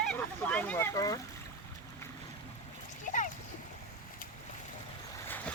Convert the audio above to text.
સરસ મજાનું વાતાવરણ.